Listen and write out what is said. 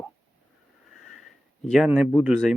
Я не буду займатися.